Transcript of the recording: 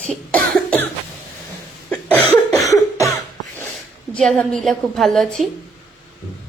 জি আলহামদুলিল্লাহ, খুব ভালো আছি।